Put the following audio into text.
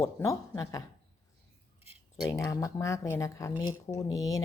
ดเนาะนะคะ สวยงามมากๆเลยนะคะ มีดคู่นี้